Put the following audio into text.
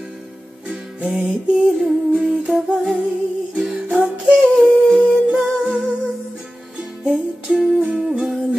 E inu i ka wai a Kena, e tua.